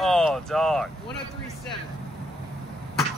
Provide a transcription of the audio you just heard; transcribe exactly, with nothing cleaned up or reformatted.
Oh, dog. one oh three seven.